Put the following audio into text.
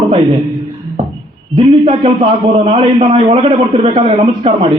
ಇದೆ. ದಿನನಿತ್ಯ ಕೆಲಸ ಆಗ್ಬೋದು. ನಾಳೆಯಿಂದ ನಾ ಒಳಗಡೆ ಬರ್ತಿರ್ಬೇಕಾದ್ರೆ ನಮಸ್ಕಾರ ಮಾಡಿ.